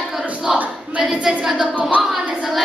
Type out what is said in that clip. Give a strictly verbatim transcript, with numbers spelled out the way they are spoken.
Русло. Медицинська допомога незалежно.